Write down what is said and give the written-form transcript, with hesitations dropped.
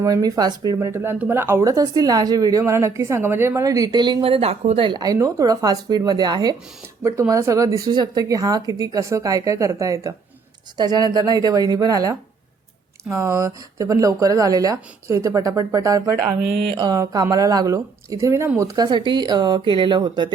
त्यामुळे मी फास्ट स्पीडमध्ये ठेवलं. आणि तुम्हाला आवडत असतील ना असे व्हिडिओ, मला नक्की सांगा, म्हणजे मला डिटेलिंगमध्ये दाखवता येईल. I know थोडं फास्ट स्पीडमध्ये आहे, बट तुम्हाला सगळं दिसू शकतं की हां, किती कसं काय काय करता येतं. सो त्याच्यानंतर ना इथे वहिनी पण आल्या, ते पण लवकरच आलेल्या. सो इथे पटापट पटापट आम्ही कामाला लागलो. इथे मी ना मोदकासाठी केलेलं होतं ते.